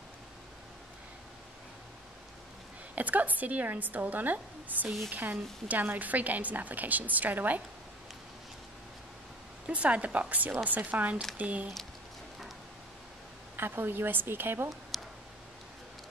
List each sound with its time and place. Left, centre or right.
3.0 s a woman's voice: right
9.7 s a woman's voice: right
13.6 s a woman's voice: right
14.9 s clicking: centre